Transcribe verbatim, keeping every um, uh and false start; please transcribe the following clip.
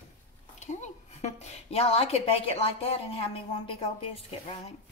Okay. Y'all, I could bake it like that and have me one big old biscuit, right?